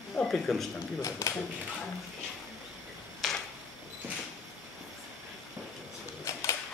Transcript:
Aplicăm ștampila dacă trebuie.